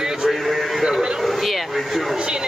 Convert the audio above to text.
Yeah.